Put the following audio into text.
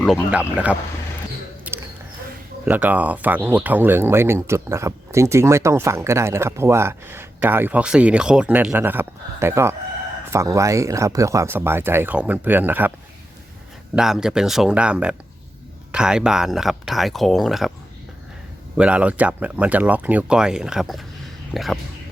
ลมดำนะครับ แล้วก็ฝังหมุดทองเหลืองไว้ 1 จุดนะครับ จริงๆ ไม่ต้องฝังก็ได้นะครับ เพราะว่ากาวอีพ็อกซี่นี่โคตรแน่นแล้วนะครับ แต่ก็ ฝังไว้นะครับ เพื่อความสบายใจของเพื่อนๆนะครับ ด้ามจะเป็นทรงด้ามแบบ ท้ายบานนะครับ ท้ายโค้งนะครับ เวลาเราจับเนี่ยมันจะล็อกนิ้วก้อยนะครับ นะครับ